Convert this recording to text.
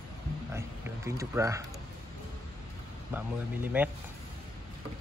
Đây, đường kính trục ra 30 mm.